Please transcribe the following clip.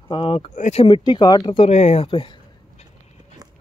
हाँ, अच्छा मिट्टी काट तो रहे हैं यहाँ पे।